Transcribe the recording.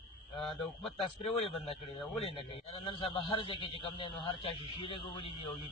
د حکومت دا سپرې ولې بنده کړې ده، ولې نه کوي؟ نن سبا هر ځای کې چې کوم دی نو هر چا شیشې لګولې دي او.